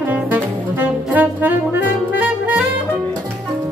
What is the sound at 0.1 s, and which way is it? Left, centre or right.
Brass instrument, right.